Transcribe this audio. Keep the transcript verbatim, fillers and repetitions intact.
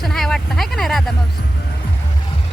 आहे वाटतं, आहे का नाही राधा मावशी?